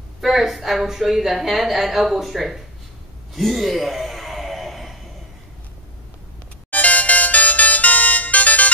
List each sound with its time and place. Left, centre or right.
0.2 s a woman's voice: centre
3.3 s gasp: centre
6.7 s music: left